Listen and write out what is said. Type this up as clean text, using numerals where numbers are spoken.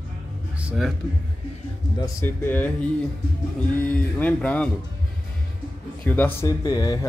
Certo? Da CBR. E lembrando que o da CBR.